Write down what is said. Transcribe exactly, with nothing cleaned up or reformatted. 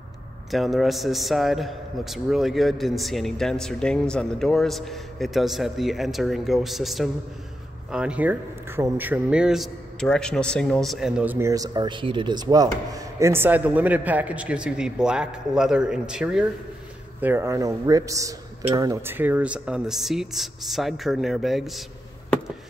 Down the rest of this side, looks really good. Didn't see any dents or dings on the doors. It does have the enter and go system on here. Chrome trim mirrors, directional signals, and those mirrors are heated as well. Inside, the limited package gives you the black leather interior. There are no rips, there are no tears on the seats, side curtain airbags.